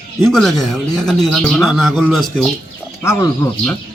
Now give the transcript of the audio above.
In করলে কে? এখান থেকে না না করলো আজকেও। পাগল না।